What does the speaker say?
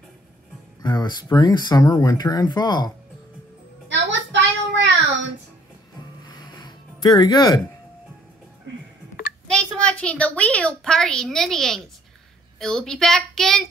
That was spring, summer, winter, and fall. Now what's final round? Very good. Thanks for watching the Wheel Party Ninja Games. It will be back in.